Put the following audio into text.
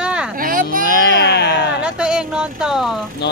แล้วตัวเองนอนต่อ